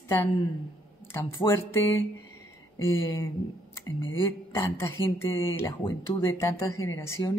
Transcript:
Tan, tan fuerte, en medio de tanta gente de la juventud, de tantas generaciones.